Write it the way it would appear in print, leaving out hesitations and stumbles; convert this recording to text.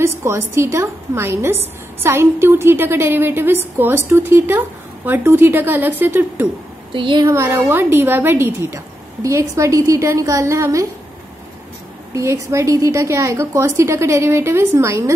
Is cos theta minus sine 2 theta का derivative is cos 2 theta और 2 theta का अलग से तो 2। तो ये हमारा हुआ dy by d theta। Dx by d theta निकालना है हमें। Dx by d theta क्या आएगा? कॉस थीटा का derivative is minus।